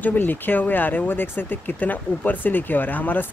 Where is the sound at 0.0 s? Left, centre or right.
Left.